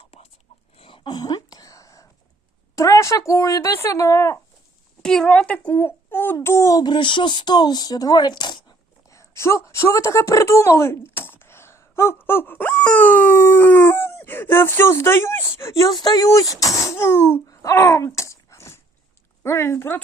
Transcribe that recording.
Ага. Трешику, іди сюди. Піратику. О, добре, що сталося? Давай. Що ви таке придумали? Я все здаюсь, я здаюсь. Ей, брат.